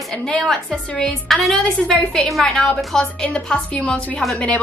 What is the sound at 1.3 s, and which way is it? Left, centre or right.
A woman's voice, centre.